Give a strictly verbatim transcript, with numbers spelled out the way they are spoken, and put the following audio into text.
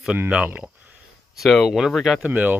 Phenomenal. So whenever I got the mill,